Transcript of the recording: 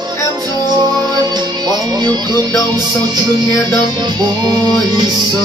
Em rồi, bao nhiêu thương đau sao chưa nghe đắng môi.